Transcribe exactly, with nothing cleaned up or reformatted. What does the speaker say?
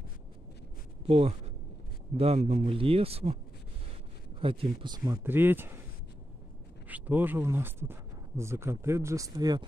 По данному лесу хотим посмотреть, что же у нас тут за коттеджи стоят.